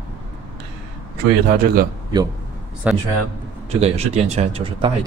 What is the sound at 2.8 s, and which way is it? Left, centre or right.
Speech, centre.